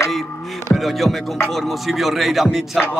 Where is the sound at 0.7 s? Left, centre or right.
Centre.